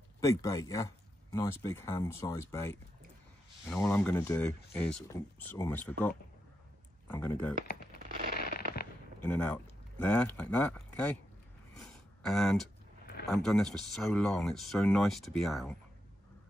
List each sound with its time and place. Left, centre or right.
0.2 s speech: centre
8.1 s fireworks: right
9.2 s speech: centre
11.7 s a sound: centre
13.0 s a sound: left
13.3 s speech: centre